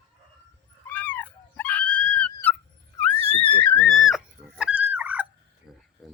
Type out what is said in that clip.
11 หน่วยนะครับ